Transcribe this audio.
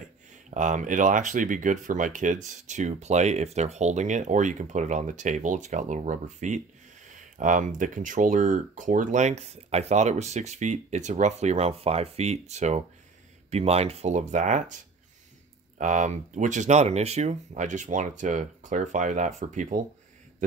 It'll actually be good for my kids to play if they're holding it, or you can put it on the table. It's got little rubber feet. The controller cord length, I thought it was 6 feet. It's roughly around 5 feet, so be mindful of that, which is not an issue. I just wanted to clarify that for people. The